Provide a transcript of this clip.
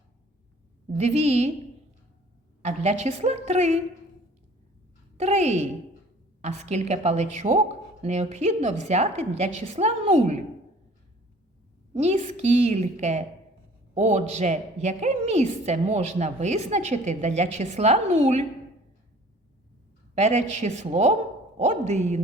Дві. А для числа 3? Три. А скільки паличок необхідно взяти для числа 0? Ніскільки. Отже, яке місце можна визначити для числа 0? Перед числом 1.